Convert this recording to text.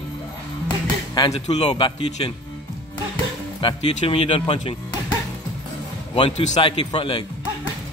Hands are too low, back to your chin. Back to your chin when you're done punching. 1-2 side kick, front leg.